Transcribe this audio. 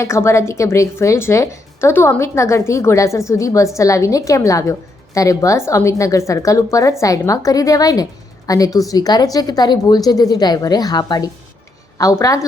ખબર હતી કે બ્રેક ફેલ છે તો તું અમિતનગરથી ઘોડાસર સુધી બસ ચલાવીને કેમ લાવ્યો? તારે બસ અમિતનગર સર્કલ ઉપર જ સાઈડમાં કરી દેવાય ને. અને તું સ્વીકારે છે કે તારી ભૂલ છે, તેથી ડ્રાઈવરે હા પાડી. આ ઉપરાંત.